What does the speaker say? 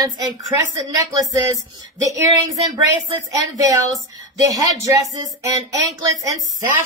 And crescent necklaces, the earrings and bracelets and veils, the headdresses and anklets and sashes.